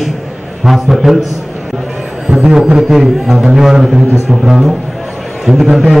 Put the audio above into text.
Hospitals ప్రతి ఒక్కరికి నా ధన్యవాదాలు తెలియజేసుకుంటున్నాను. ఎందుకంటే